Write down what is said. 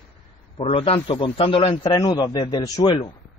Por lo tanto, contando los entrenudos desde el suelo